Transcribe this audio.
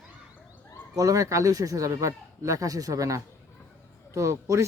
কলমের কালিও শেষ হয়ে যাবে, বাট লেখা শেষ হবে না। তো।